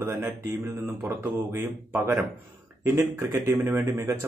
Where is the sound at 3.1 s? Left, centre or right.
Right.